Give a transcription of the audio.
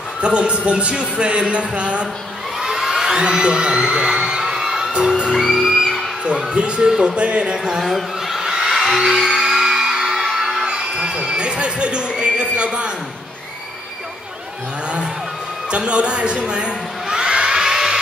ครับผมชื่อเฟรมนะครับ แนะนำตัวก่อนดีกว่า ส่วนพี่ชื่อโปเต้นะครับ ครับผมไหนใครเคยดู AF แล้วบ้าง จำเราได้ใช่ไหม?